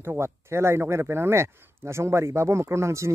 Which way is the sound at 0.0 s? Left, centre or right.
Right.